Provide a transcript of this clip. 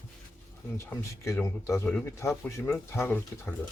한 30개 정도 따서 여기 다 보시면 다 그렇게 달렸어요.